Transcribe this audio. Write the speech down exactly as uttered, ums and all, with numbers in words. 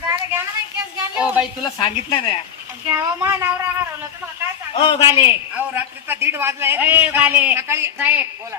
दादा घ्या ना बाई केस घ्या ओ बाई, तुला सांगितलं ना. घ्यावा, मा नवरा हरवला, तुम्हाला काय सांगा. ओ गाले. अहो, रात्रीचा दीड वाजला. ए, गाले. सकाळी साहेब. बोला.